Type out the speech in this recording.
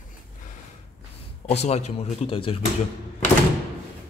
O, słuchajcie, może tutaj coś będzie.